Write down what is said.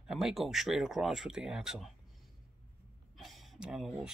I might go straight across with the axle. I don't know, we'll